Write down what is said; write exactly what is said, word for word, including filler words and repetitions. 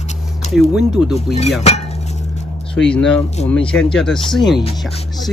还有温度都不一样，所以呢，我们先叫它适应一下，适。